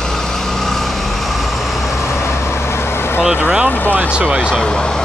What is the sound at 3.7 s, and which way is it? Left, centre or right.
Speech, left.